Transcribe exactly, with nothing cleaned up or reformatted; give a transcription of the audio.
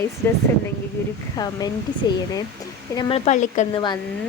രസമുണ്ടെങ്കിൽ ഒരു കമൻറ്റ് ചെയ്യണേ. പിന്നെ നമ്മൾ പള്ളിക്കന്ന് വന്ന്.